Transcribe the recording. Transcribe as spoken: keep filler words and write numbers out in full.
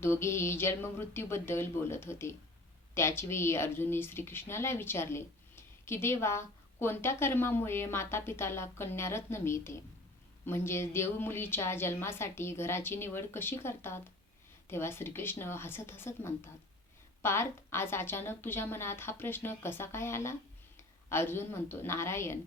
दोघेही जन्ममृत्यूबद्दल बोलत होते. त्याचवेळी अर्जुनने श्रीकृष्णाला विचारले की देवा, कोणत्या कर्मामुळे मातापिताला कन्यारत्न मिळते? म्हणजे देव मुलीच्या जन्मासाठी घराची निवड कशी करतात? तेव्हा श्रीकृष्ण हसत हसत म्हणतात, पार्थ, आज अचानक तुझ्या मनात हा प्रश्न कसा काय आला? अर्जुन म्हणतो, नारायण.